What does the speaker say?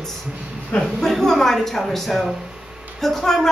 But who am I to tell her so? He'll climb